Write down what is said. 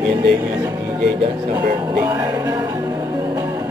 Hintayin niya si DJ dyan sa birthday.